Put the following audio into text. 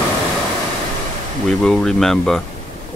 We will remember.